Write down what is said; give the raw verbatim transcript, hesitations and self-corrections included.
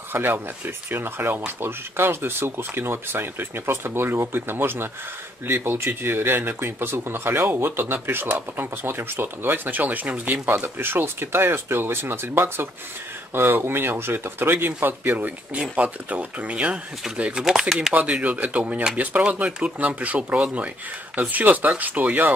Халявная, то есть ее на халяву можешь получить каждую, ссылку скину в описании. То есть мне просто было любопытно, можно ли получить реально какую-нибудь посылку на халяву. Вот одна пришла, потом посмотрим, что там. Давайте сначала начнем с геймпада. Пришел с Китая, стоил восемнадцать баксов. У меня уже это второй геймпад. Первый геймпад это вот у меня, это для Xbox геймпад идет, это у меня беспроводной, тут нам пришел проводной. Случилось так, что я